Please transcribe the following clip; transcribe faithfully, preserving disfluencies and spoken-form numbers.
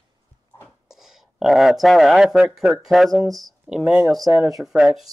Uh, Tyler Eifert, Kirk Cousins, Emmanuel Sanders refractor.